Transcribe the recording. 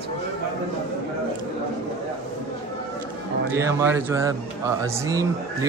और ये हमारे जो है अजीम।